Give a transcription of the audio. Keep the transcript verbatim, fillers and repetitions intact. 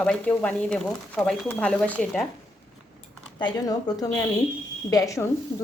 সবাইকেও বানিয়ে দেবো, সবাই খুব ভালোবাসে এটা। তাই জন্য প্রথমে আমি বেসন।